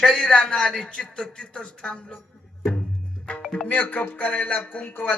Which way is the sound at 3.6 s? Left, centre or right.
Left.